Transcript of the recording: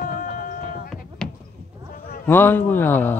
아이고야.